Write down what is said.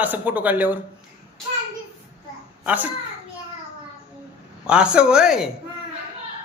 असं फोटो काढल्यावर? असं असं वय.